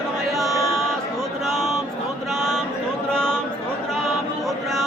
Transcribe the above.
అయ్యా. స్తోత్రం, స్తోత్రం, స్తోత్రం, స్తోత్రం, స్తోత్రం.